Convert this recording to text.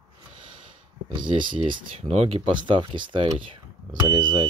Здесь есть ноги, поставки ставить, залезать.